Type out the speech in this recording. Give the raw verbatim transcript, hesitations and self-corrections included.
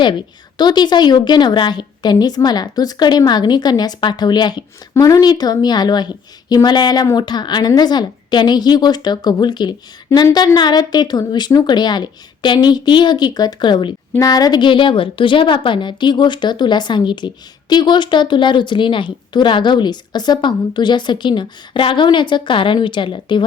द्यावी. तो तिचा योग्य नवरा आहे. त्यांनीच मला तुझकडे मागणी करण्यास पाठवले आहे, म्हणून इथं मी आलो आहे. हिमालयाला मोठा आनंद झाला. त्याने ही गोष्ट कबूल केली. नंतर नारद तेथून विष्णूकडे आले. त्यांनी ती हकीकत कळवली. नारद गेल्यावर तुझ्या बापानं ती गोष्ट तुला सांगितली. ती गोष्ट तुला रुचली नाही. तू रागवलीस. असं पाहून तुझ्या सखीनं रागवण्याचं कारण विचारलं तेव्हा.